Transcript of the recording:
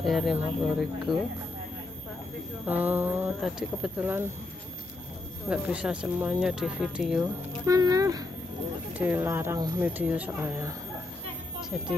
Ya 50.000. Oh, tadi kebetulan nggak bisa semuanya di video. Mana? Dilarang video soalnya. Jadi.